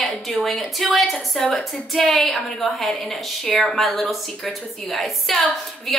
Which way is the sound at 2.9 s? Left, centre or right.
Centre.